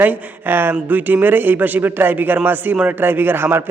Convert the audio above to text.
নাই দুই টিমের। এই পাশে ট্রাইবিকার মাসি মানে ট্রাইবিকার হামার।